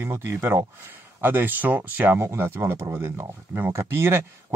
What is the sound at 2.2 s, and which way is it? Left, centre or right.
Speech, right.